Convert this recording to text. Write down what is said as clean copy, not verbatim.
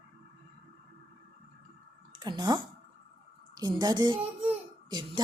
കണ്ണാ, എന്താ അത്? എന്താ?